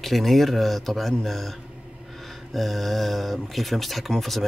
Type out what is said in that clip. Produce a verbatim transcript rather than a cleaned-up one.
Clean Air طبعا مكيف لمس تحكم منفصل.